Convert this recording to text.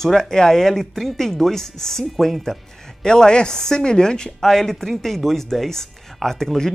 É a L3250. Ela é semelhante à L3210. A tecnologia.